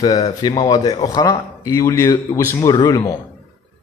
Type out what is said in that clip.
في مواضيع أخرى يولي واسمو ال roulement.